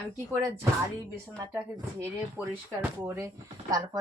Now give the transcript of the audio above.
আমি কি করে ঝাড়ি বিছানাটাকে ঝেড়ে পরিষ্কার করে তারপর।